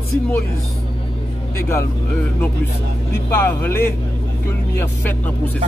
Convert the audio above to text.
Martine Moïse egal non plis, li pa vle ke limyè fèt nan pwosesis.